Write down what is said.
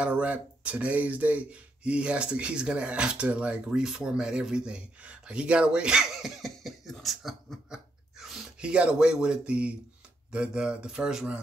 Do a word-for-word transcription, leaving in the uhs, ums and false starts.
Rap today's day, he has to, he's gonna have to like reformat everything. Like he got away, he got away with it the, the, the, the first round.